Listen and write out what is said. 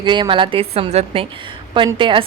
आहे मला तेच समजत नाही, पण ते असं.